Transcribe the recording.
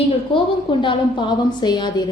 நீங்கள் கோபம் கொண்டாலும் பாவம் செய்யாதீர்கள்.